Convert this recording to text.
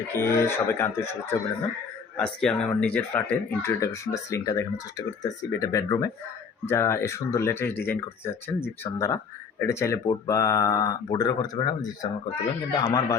সবাইকে আন্তরিক শুভেচ্ছা অভিনন্দন। আজকে আমি আমার নিজের ফ্ল্যাটের ইন্টেরিয়র ডেকোরেশনটা, সিলিংটা দেখানোর চেষ্টা করতেছি। এটা বেডরুমে যারা এই সুন্দর লেটেস্ট ডিজাইন করতে চাচ্ছেন জিপসাম দ্বারা, এটা চাইলে বোর্ড বা বোর্ডেরও করতে পারেন, জিপসামও করতে পারেন। কিন্তু আমার